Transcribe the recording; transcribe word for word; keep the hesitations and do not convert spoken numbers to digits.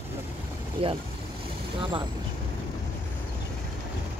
يلا مع بعض.